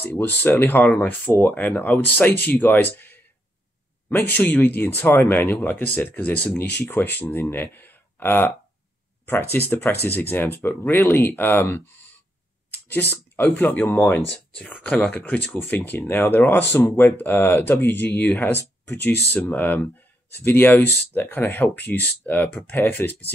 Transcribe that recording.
It was certainly harder than I thought, and I would say to you guys, make sure you read the entire manual, like I said, because there's some niche questions in there. Practice the practice exams, but really just open up your mind to kind of like a critical thinking. Now, there are some WGU has produced some videos that kind of help you prepare for this.